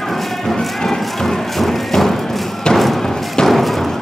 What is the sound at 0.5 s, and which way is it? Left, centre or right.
Thump, centre.